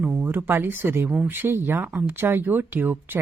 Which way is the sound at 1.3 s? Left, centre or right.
Right.